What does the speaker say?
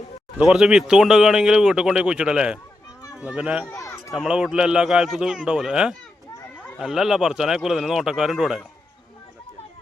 ഇത് കുറച്ച് വിത്ത് കൊണ്ടുപോവുകയാണെങ്കിൽ വീട്ടിൽ കൊണ്ടുപോയി കുഴിച്ചിടല്ലേ? എന്നാൽ പിന്നെ നമ്മളെ വീട്ടിലെ എല്ലാ കാലത്തും ഇത് ഉണ്ടാവുമല്ലോ. അല്ലല്ല, പറിച്ചാനേക്കൂല, ഇതിന് നോട്ടക്കാരുണ്ട് ഇവിടെ.